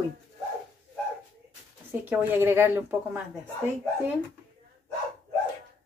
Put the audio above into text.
Así que voy a agregarle un poco más de aceite.